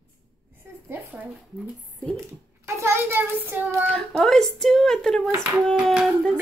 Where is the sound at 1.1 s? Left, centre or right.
Centre.